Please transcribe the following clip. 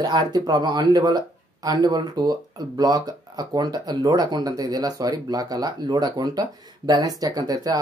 ಆ ರೀತಿ problem unable to block account, load account ಅಂತ ಇದೆಯಲ್ಲ, ಸಾರಿ ಬ್ಲಾಕ್ ಅಲ್ಲ, load account balance check ಅಂತ ಇರುತ್ತೆ.